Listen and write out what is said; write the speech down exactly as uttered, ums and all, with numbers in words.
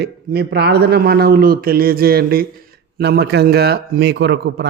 మీ ప్రార్థన మనవులు తెలియజేయండి. నమ్మకంగా మీ కొరకు.